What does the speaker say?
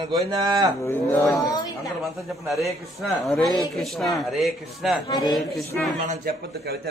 గోవిందా. గోవిందా. అందరూ మంత్రం చెప్పండి. హరే కృష్ణ. హరే కృష్ణ. హరే కృష్ణ. హరే కృష్ణ. మనం చెప్పొద్దు కవిత.